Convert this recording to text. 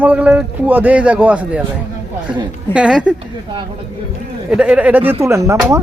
গেলে কুয়া দিয়ে জায়গা আছে দেওয়া যায়। এটা এটা এটা দিয়ে তুলেন না মামা?